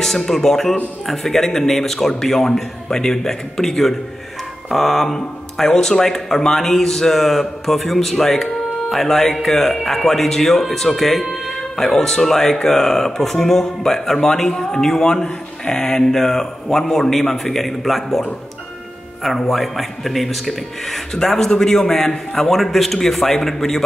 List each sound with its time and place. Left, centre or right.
0.0 s a man's voice: centre
15.2 s speech: left
15.8 s a man's voice: centre
19.2 s a man's voice: centre